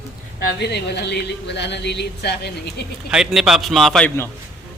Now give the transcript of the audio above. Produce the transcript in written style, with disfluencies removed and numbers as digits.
Sabi na eh, wala nang liliit sa akin eh. Height ni Paps, mga 5, no?